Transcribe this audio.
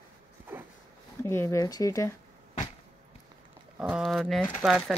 ये बेडशीट है। और नेक्स्ट पार्सल।